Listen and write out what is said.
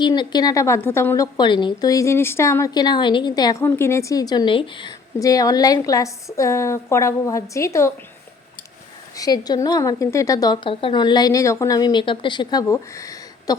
কেনাটা বাধ্যতামূলক করেনি। তো এই জিনিসটা আমার কেনা হয়নি, কিন্তু এখন কিনেছি এই জন্যেই যে অনলাইন ক্লাস করাবো ভাবছি, তো সেজন্য আমার কিন্তু এটা দরকার। কারণ অনলাইনে যখন আমি মেকআপটা শেখাবো তখন।